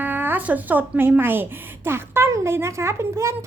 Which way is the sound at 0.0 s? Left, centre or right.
Right.